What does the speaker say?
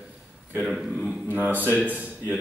Ker na set je.